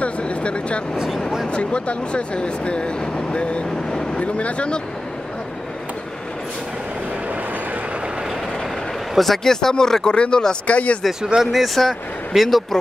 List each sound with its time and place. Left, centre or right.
0.0 s a sound: left
0.9 s speech: centre
1.5 s speech: left
9.1 s speech: centre; by 10.8 s left
11.5 s speech: centre